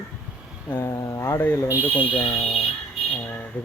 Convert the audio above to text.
ஆடைகள் வந்து கொஞ்சம்.